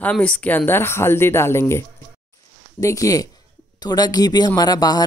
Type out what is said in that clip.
हम इसके अंदर हल्दी डालेंगे। देखिए थोड़ा घी भी हमारा बाहर।